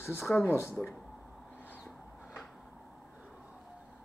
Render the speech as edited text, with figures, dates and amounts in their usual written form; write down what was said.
Kalmasıdır.